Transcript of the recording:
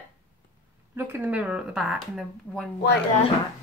Look in the mirror at the back, in the window. Wait there.